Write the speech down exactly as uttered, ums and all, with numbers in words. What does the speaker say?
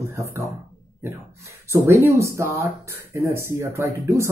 Have come, you know. So when you start N R C or try to do